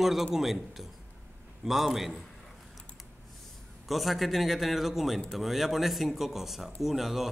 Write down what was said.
El documento, más o menos. Cosas que tiene que tener el documento. Me voy a poner 5 cosas. 1, 2,